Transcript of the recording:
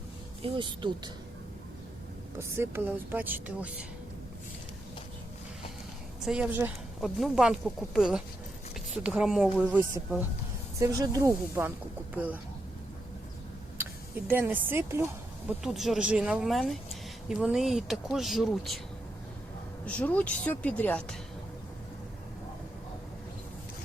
І ось тут посипала, ось бачите, ось. Це я вже одну банку купила, 500 грамову висипала. Це вже другу банку купила. І де не сиплю, бо тут жоржина в мене, і вони її також жруть. Жруть все підряд.